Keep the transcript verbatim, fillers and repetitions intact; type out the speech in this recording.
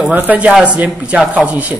我们分家的时间比较靠近现。